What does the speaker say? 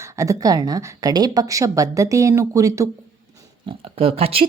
ಆದ ಕಾರಣ ಕಡೇ ಪಕ್ಷ ಬದ್ಧತೆಯನ್ನು ಕುರಿತು ಖಚಿತ.